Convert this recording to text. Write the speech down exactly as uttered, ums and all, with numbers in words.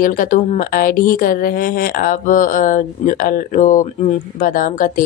का तो हम ऐड ही कर रहे हैं अब वो बादाम का तेल।